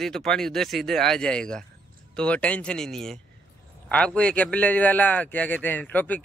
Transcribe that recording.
तो पानी उधर से इधर आ जाएगा, तो वो टेंशन ही नहीं है। आपको ये कैपिलरी वाला क्या कहते हैं टॉपिक।